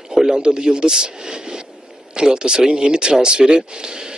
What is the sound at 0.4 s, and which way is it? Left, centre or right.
Speech, right.